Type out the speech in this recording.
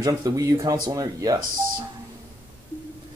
Jump to the Wii U console in there? Yes.